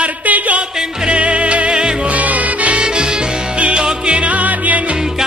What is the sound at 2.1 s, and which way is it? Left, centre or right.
Music, right.